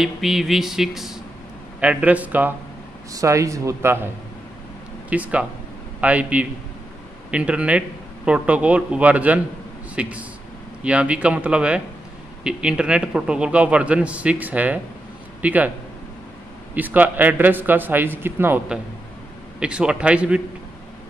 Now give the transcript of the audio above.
IPv6 address का size होता है किसका? IPv internet protocol version 6। यहाँ वी का मतलब है ये इंटरनेट प्रोटोकॉल का वर्जन 6 है, ठीक है। इसका एड्रेस का साइज कितना होता है? 128 बिट।